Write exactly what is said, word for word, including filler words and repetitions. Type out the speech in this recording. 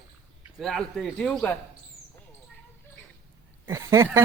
चालतंय, ठेवू का?